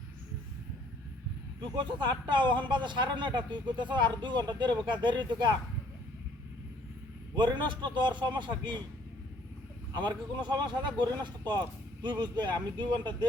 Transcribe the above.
তুই কইছস 8টা, ওখান বাজে 9:30। তুই কইতেছ আর 2 ঘন্টা দেরি হবে। কা দেরি তো কা? গড়ি নষ্ট তোর সমস্যা কি? আমার কি কোনো সমস্যা না? গড়ি নষ্ট তোর, তুই বুঝবে। আমি 2 ঘন্টা।